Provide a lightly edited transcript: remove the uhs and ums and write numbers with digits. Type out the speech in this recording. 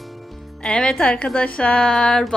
Evet arkadaşlar.